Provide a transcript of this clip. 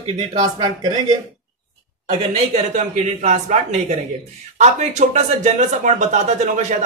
Kidney transplant करेंगे, अगर नहीं करे तो हम किडनी ट्रांसप्लांट नहीं करेंगे। आपको एक छोटा सा जनरल सा पॉइंट बताता चलूंगा, शायद।